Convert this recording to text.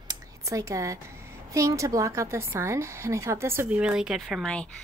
It's like a thing to block out the sun, and I thought this would be really good for my